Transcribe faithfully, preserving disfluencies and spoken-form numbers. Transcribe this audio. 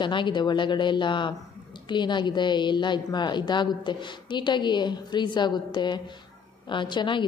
ಚೆನ್ನಾಗಿದೆ, ಒಳಗಡೆ ಎಲ್ಲ ಕ್ಲೀನಾಗಿದೆ, ಎಲ್ಲ ಇದು ಮಾ ಇದಾಗುತ್ತೆ, ನೀಟಾಗಿ ಫ್ರೀಸ್ ಆಗುತ್ತೆ, ಚೆನ್ನಾಗಿದೆ.